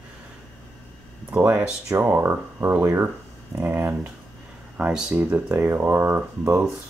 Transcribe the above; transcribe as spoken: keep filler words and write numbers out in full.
glass jar earlier, and I see that they are both.